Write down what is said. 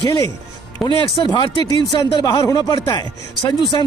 खेले। उन्हें अक्सर भारतीय टीम से अंदर बाहर होना पड़ता है। संजू।